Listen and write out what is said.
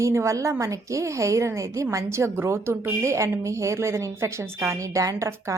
దీనివల్ల మనకి హెయిర్ అనేది మంచిగా గ్రోత్ ఉంటుంది. అండ్ మీ హెయిర్లో ఏదైనా ఇన్ఫెక్షన్స్ కానీ, డాండ్రఫ్ కానీ.